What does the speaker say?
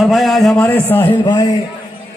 और भाई आज हमारे साहिल भाई।